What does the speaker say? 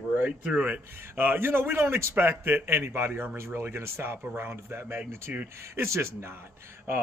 Right through it. You know, we don't expect that any body armor is really going to stop a round of that magnitude. It's just not.